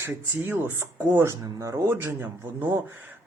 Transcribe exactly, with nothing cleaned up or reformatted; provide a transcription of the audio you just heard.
Тіло з кожним народженням, воно.